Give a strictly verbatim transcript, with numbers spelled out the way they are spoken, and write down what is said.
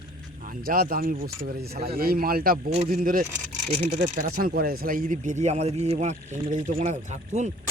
আঞ্জাদ আমি বুঝতে পেরেছি শালা এই মালটা বহুদিন ধরে এখানটাতে প্যারাশান করে শালা। এই যদি বেরিয়ে আমাদের দিয়ে মানে মেরে দিত, মানে থাকতুন।